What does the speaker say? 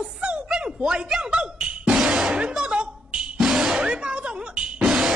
收兵回江都，全都督，举包中。